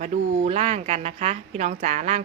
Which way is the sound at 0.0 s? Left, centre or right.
Right.